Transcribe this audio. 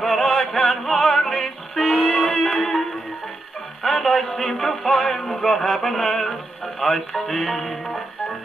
That I can hardly speak, and I seem to find the happiness I seek.